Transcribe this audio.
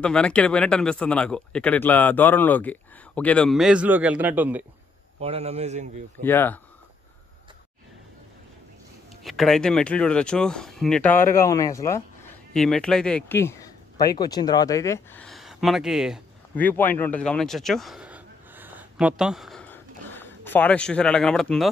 మొత్తం వెనక్కి వెళ్ళిపోయినట్టు అనిపిస్తుంది నాకు. ఇక్కడ ఇట్లా దూరంలోకి ఒక ఏదో మేజ్లోకి వెళ్తున్నట్టు ఉంది. What an amazing view. Yeah, ఇక్కడైతే మెట్లు చూడవచ్చు, నిటారుగా ఉన్నాయి అసలు. ఈ మెట్లు అయితే ఎక్కి పైకి వచ్చిన తర్వాత అయితే మనకి వ్యూ పాయింట్ ఉంటుంది, గమనించవచ్చు. మొత్తం ఫారెస్ట్ చూసారు ఎలా కనబడుతుందో.